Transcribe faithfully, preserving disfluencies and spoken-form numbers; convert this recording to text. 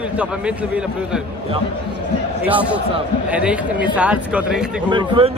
Aber mittlerweile, Brüder. Ja. Ist richtig, mein Herz geht richtig auf.